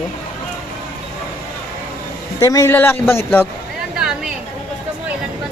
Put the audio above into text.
Te, may lalaki bang itlog? Ay, ang dami. Kung gusto mo, ilan ba?